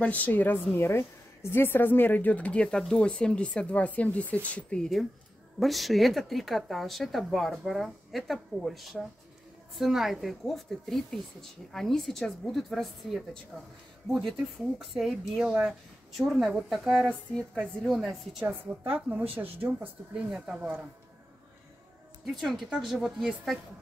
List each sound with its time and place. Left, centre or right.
0.0 s a woman's voice: centre
5.6 s a woman's voice: centre
16.1 s a woman's voice: centre
18.4 s speech: right
20.4 s speech: centre
22.2 s a woman's voice: centre